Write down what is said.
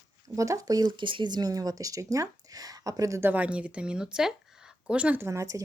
Вода в поїлки слід змінювати щодня, а при додаванні вітаміну С кожних 12